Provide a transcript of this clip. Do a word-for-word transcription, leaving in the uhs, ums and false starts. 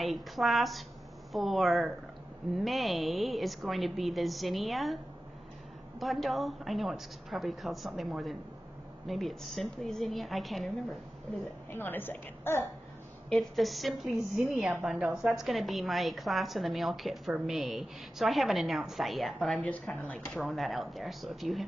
Class for May is going to be the Zinnia bundle. I know it's probably called something more than, maybe it's Simply Zinnia. I can't remember. What is it? Hang on a second. Ugh. It's the Simply Zinnia bundle. So that's gonna be my class in the mail kit for May. So I haven't announced that yet, but I'm just kinda like throwing that out there. So if you